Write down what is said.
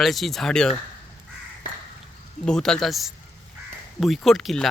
नारळाची झाडं, भोवतालचा भुईकोट किल्ला.